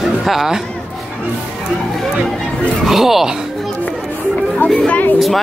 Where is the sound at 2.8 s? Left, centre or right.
Centre.